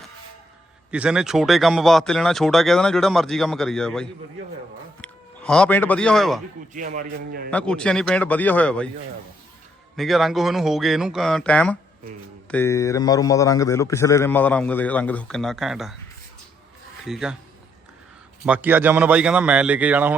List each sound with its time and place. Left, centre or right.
0.9 s a man's voice: centre
6.7 s a man's voice: right
7.5 s a man's voice: centre
9.9 s a man's voice: centre
17.1 s a man's voice: centre
18.4 s a man's voice: centre